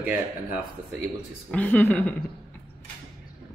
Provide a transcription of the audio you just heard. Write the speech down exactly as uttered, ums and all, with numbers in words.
Baguette and half the Egotismus.